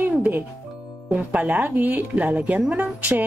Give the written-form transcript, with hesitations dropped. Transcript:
Hindi. Kung palagi, lalagyan mo ng check.